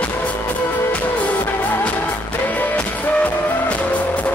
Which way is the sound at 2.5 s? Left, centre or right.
Left.